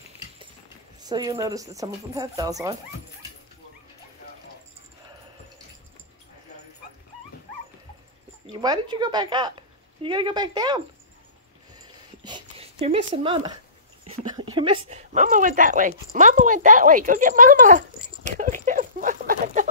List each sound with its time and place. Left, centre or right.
1.0 s speech: centre
8.5 s a woman's voice: centre
12.2 s a sound: centre
14.9 s speech: right